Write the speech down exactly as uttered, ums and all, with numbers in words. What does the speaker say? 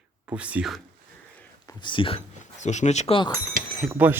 По всіх, по всіх сошничках. Як бачите,